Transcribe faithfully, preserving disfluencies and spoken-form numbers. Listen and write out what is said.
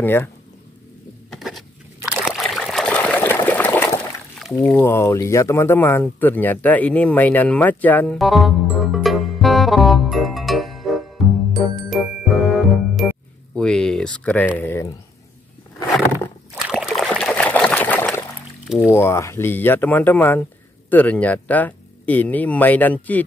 Ya. Wow, lihat teman-teman, ternyata ini mainan macan. Wih, keren. Wah, lihat teman-teman, ternyata ini mainan cita.